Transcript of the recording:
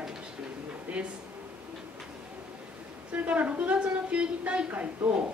をしているようです。それから6月の球技大会と